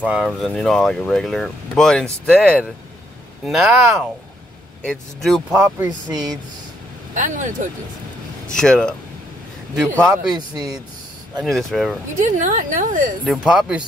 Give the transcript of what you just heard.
Farms and, you know, like a regular. But instead, now it's do poppy seeds. I'm the one who told you this. Shut up. Do poppy seeds. I knew this forever. You did not know this. Do poppy